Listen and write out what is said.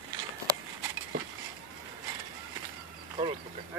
Kolutuke.